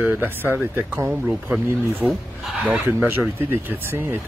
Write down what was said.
La salle était comble au premier niveau, donc une majorité des chrétiens étaient.